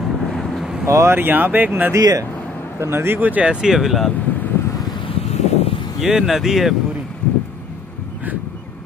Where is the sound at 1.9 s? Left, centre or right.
Right.